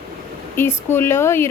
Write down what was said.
ఈ స్కూల్లో.